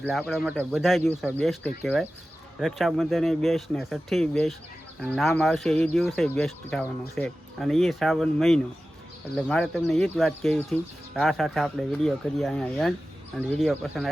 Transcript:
એટલે આપણા માટે બધા દિવસો બેસ્ટ કહેવાય. રક્ષાબંધન એ બેસ્ટ ને છઠ્ઠી બેસ્ટ, અને નામ આવશે એ દિવસે બેસ્ટ થવાનો છે અને એ શ્રાવણ મહિનો. એટલે મારે તમને એ જ વાત કહેવી હતી. આ સાથે આપણે વિડીયો કરીએ અહીંયા એન્ડ, અને વિડીયો પસંદ.